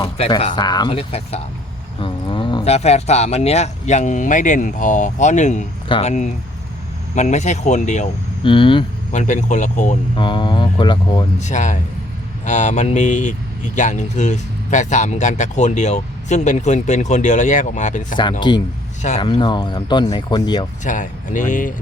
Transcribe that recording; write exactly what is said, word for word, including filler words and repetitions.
แฝดสาม เขาเรียกแฝดสาม อ๋อ แต่แฝดสามอันเนี้ยยังไม่เด่นพอ เพราะหนึ่ง ครับ มันมันไม่ใช่โคนเดียว อืม มันเป็นคนละโคน อ๋อ คนละโคน ใช่อ่ามันมีอีกอีกอย่างหนึ่งคือแฝดสามเหมือนกันแต่โคนเดียว ซึ่งเป็นคนเป็นคนเดียวแล้วแยกออกมาเป็นสาม สามกิ่ง ใช่ สามหน่อสามต้นในคนเดียว ใช่ อันนี้